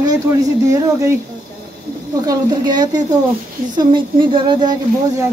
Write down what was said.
थोड़ी सी देर हो गई, तो कल उधर गए थे तो जिसम में इतनी दर्द है कि बहुत ज़्यादा।